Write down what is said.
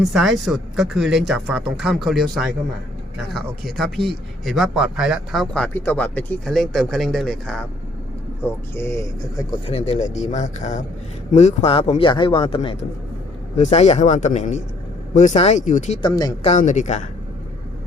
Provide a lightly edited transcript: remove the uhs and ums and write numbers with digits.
ซ้ายสุดก็คือเลนจากฝั่งตรงข้ามเขาเลี้ยวซ้ายเข้ามานะครับโอเค ถ้าพี่เห็นว่าปลอดภัยแล้วเท้าขวาพี่ตวัดไปที่คันเร่งเติมคันเร่งได้เลยครับ โอเคค่อยๆกดคันเร่งได้เลยดีมากครับ มือขวาผมอยากให้วางตำแหน่งตรงนี้ มือซ้ายอยากให้วางตำแหน่งนี้ มือซ้ายอยู่ที่ตำแหน่ง9นาฬิกา